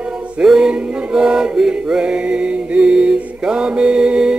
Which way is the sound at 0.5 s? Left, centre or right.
Centre.